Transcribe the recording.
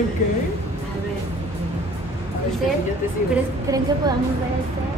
Ok. A ver. Dice, yo te sigo. ¿Creen que podamos ver este?